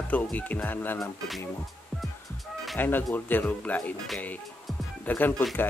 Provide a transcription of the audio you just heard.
Og gikinahanglan lang pud nimo. Ay nag-order og lain kay daghan pud ka.